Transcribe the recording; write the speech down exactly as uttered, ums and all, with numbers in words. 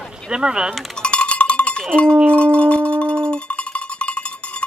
Zimmerman in the gate.